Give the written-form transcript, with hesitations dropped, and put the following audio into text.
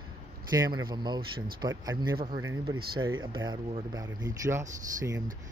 gamut of emotions, but I've never heard anybody say a bad word about him. He just seemed